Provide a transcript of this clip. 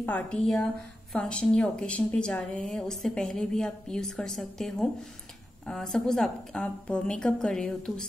Party या function या occasion पे जा रहे हैं उससे पहले भी आप यूज़ कर सकते हो। सपोज आप मेकअप कर रहे हो तो।